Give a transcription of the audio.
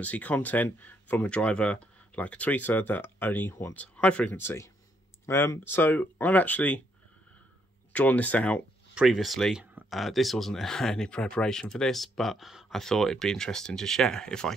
Content from a driver like a tweeter that only wants high frequency. So I've actually drawn this out previously. This wasn't any preparation for this, but I thought it'd be interesting to share if I